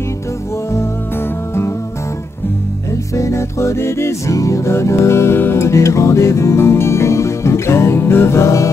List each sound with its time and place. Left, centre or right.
3.2 s music: left
5.7 s music: left